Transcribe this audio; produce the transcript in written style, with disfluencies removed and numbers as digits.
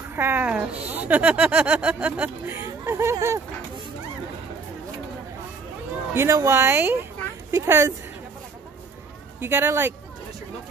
Crash. You know why? Because you gotta like.